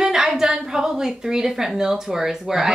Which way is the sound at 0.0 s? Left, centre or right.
Centre.